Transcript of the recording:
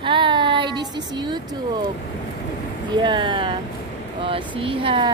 Hi, this is YouTube. Yeah. Oh, see hi.